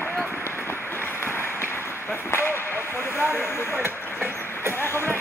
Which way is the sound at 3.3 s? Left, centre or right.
Left.